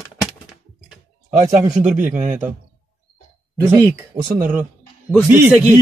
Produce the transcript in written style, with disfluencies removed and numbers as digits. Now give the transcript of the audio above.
هاي صاحبي باش ندور بيك من هنا تو. دور بيك. وصلنا نروح. قص ساقيك.